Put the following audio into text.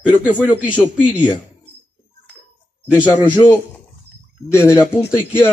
Pero ¿qué fue lo que hizo Piria? Desarrolló desde la punta izquierda.